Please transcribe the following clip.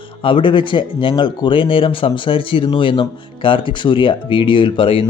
അവിടെ വെച്ച് ഞങ്ങൾ കുറേ നേരം സംസാരിച്ചിരുന്നു എന്നും കാർത്തിക് സൂര്യ വീഡിയോയിൽ പറയുന്നു.